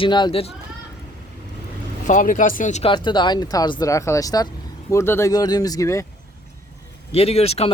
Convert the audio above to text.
Orijinaldir. Fabrikasyon çıkartı da aynı tarzdır arkadaşlar. Burada da gördüğümüz gibi geri görüş kamerası.